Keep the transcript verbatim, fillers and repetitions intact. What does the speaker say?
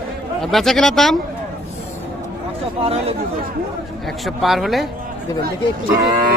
আর বেচা কেনার দাম একশো পার হলে দেবেন। দেখি একটু, দেখি।